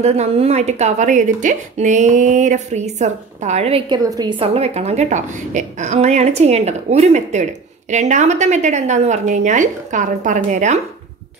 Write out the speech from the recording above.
അത് നന്നായിട്ട് കവർ ചെയ്തിട്ട് നേരെ ഫ്രീസർ താഴെ വെക്കരുത്, ഫ്രീസറിൽ വെക്കണം കേട്ടോ. അങ്ങനെയാണ് ചെയ്യേണ്ടത് ഒരു മെത്തേഡ്. രണ്ടാമത്തെ മെത്തേഡ് എന്താന്ന് പറഞ്ഞു കഴിഞ്ഞാൽ പറഞ്ഞുതരാം.